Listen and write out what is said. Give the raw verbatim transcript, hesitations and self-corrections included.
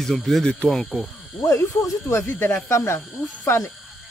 Ils ont besoin de toi encore. Ouais, il faut, si tu as vu de la femme là, ou femme.